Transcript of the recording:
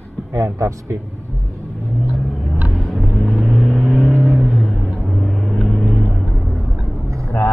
Ayan, top speed.